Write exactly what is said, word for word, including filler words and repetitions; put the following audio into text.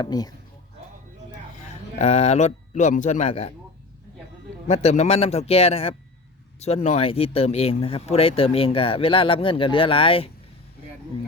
นี่ อ่ารถร่วมส่วนมากอะ มาเติมน้ำมันน้ำเถ้าแก่นะครับ ส่วนน้อยที่เติมเองนะครับ ผู้ใดเติมเองก็เวลารับเงินก็เหลือหลาย อืม